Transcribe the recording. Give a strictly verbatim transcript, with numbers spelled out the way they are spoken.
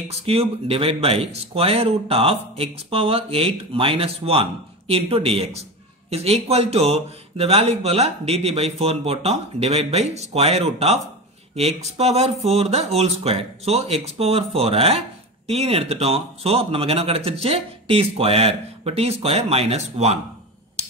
X cube divide by square root of x power eight minus one into dx is equal to இந்த வேல்யூக்கு பதிலாக dt by four போட்டோம், divide by square root of x power four the whole square. So x power four t னு எடுத்துட்டோம். So அப்ப நமக்கு என்ன கிடைச்சிருச்சு? T square. இப்போ t square minus one.